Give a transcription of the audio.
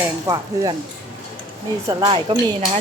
งกว่าเพื่อน มีสาหร่ายก็มีนะคะ